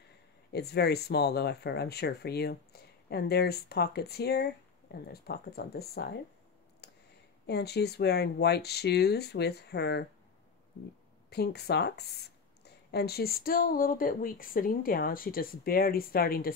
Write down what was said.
It's very small though, I'm sure for you. And there's pockets here, and there's pockets on this side. And she's wearing white shoes with her pink socks. And she's still a little bit weak sitting down. She's just barely starting to